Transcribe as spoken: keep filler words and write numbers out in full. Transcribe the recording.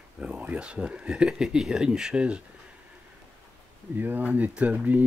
Alors, regarde ça, il y a une chaise, il y a un établi.